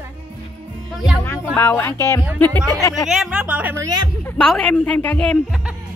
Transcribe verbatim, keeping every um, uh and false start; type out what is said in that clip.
Bầu ăn kem. Bầu thèm là game đó, bầu thèm là game. Bầu thêm thêm cả game.